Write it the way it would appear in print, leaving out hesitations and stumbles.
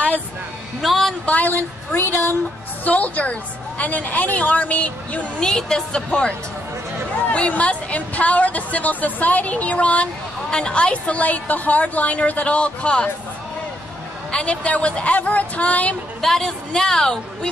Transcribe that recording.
As non-violent freedom soldiers, and in any army, you need this support. We must empower the civil society in Iran and isolate the hardliners at all costs. And if there was ever a time, that is now. We